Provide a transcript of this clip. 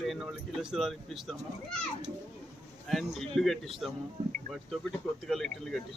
లేని వాళ్ళకి ఇళ్ళ స్థలాలు ఇప్పిస్తాము అండ్ ఇల్లు కట్టిస్తాము. వాటితో పాటు కొత్తగా లెట్రిన్లు కట్టిస్తాము.